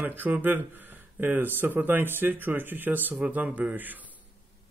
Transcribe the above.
Q1 sıfırdan kiçik, Q2 isə sıfırdan böyük.